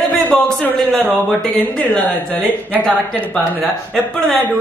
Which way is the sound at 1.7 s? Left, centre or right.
Centre.